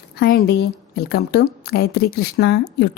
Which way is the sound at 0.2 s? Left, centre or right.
Left.